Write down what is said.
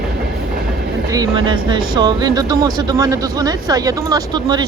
Андрій мене знайшов. Він додумався до мене дозвонитися, а я думала, що тут мережі.